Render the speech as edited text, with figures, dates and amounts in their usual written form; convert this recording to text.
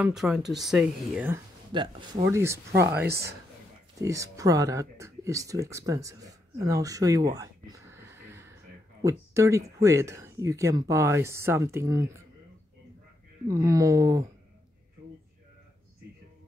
I'm trying to say here that for this price, this product is too expensive, and I'll show you why. With 30 quid, you can buy something more.